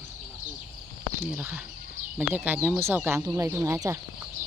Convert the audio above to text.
นี่แหละค่ะ บรรยากาศยามมื้อเช้ากลางทุ่งไร่ทุ่งนาจ้ะ